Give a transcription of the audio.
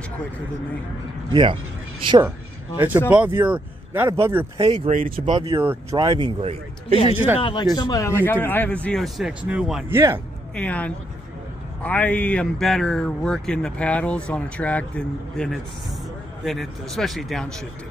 Quicker than me. Yeah, sure. It's above your, not above your pay grade, it's above your driving grade. Yeah, you're not like somebody, like I have a Z06 new one. Yeah. And I am better working the paddles on a track than it's, especially downshifting.